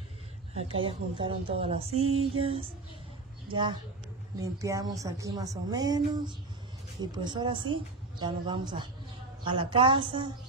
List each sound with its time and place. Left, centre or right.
0.6 s a woman's voice: centre
2.0 s a sound: right
2.3 s a woman's voice: centre
4.4 s a woman's voice: centre